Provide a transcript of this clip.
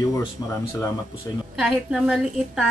Viewers, maraming salamat po sa inyo. Kahit na maliit.